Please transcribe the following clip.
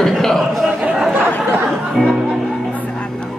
We go.